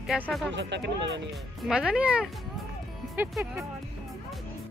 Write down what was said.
कैसा था? मज़ा नहीं आया। मज़ा नहीं आया?